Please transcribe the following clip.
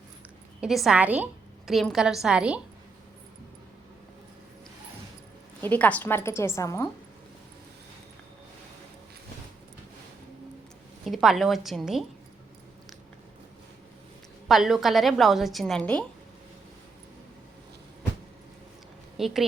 ఇది sari, cream colour sari. ఇది కస్టమర్కి చేసాము. ఇది పళ్ళు వచ్చింది. పళ్ళు కలరే బ్లౌజ్ వచ్చిందండి. ఈ క్రీమ్.